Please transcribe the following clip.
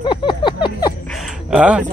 Ha?